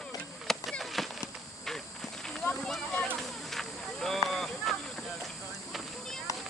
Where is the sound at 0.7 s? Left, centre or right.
Centre.